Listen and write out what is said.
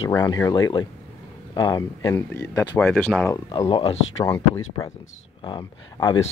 Around here lately. And that's why there's not a strong police presence. Obviously.